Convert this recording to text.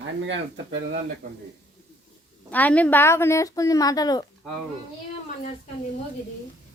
ఆమె కానీ ఉత్త పెరదాని లెక్క ఉంది. ఆమె బాగా నేర్చుకుంది మాటలు. ఏమమ్మా నడుచుకుంది మోగిది.